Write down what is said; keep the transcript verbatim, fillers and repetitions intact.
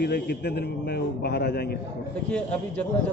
कितने दिन में वो बाहर आ जाएंगे? देखिए, अभी जितना।